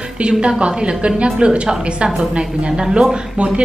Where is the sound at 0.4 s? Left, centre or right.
Right.